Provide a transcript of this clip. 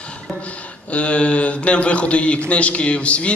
Днем виходу її книжки в світ.